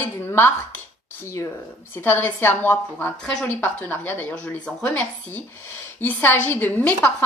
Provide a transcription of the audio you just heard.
D'une marque qui s'est adressée à moi pour un très joli partenariat. D'ailleurs, je les en remercie. Il s'agit de Mes Parfums.